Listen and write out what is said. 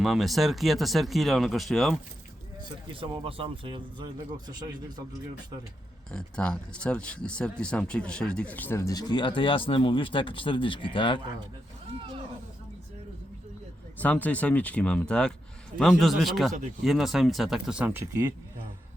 Mamy serki, a te serki ile one kosztują? Serki są oba samce, za jednego chcę 6 dych, za drugiego 4. Tak, serki samczyki 6 dyki, 4 dyszki, a te jasne mówisz, tak 4 dyszki, tak? Samce i samiczki mamy, tak? Mam do Zbyszka, jedna samica tylko. Jedna samica, tak to samczyki. Tak.